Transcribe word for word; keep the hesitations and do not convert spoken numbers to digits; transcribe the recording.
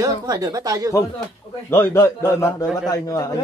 Không phải đợi bắt tay chứ. Không. Rồi đợi đợi mà, đợi bắt tay nhưng mà anh.